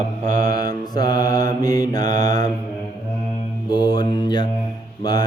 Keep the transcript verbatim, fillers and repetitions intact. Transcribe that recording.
พังสามินา บุญญา มา